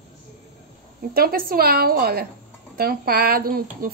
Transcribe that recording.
Então, pessoal, olha, tampado no